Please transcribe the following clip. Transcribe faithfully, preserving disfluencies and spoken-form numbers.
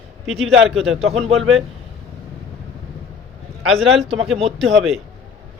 পৃথিবীতে আর কেউ থাকবে। তখন বলবে আজরাইল, তোমাকে মরতে হবে।